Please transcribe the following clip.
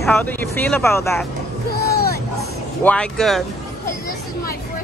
How do you feel about that? Good. Why good? Because this is my first.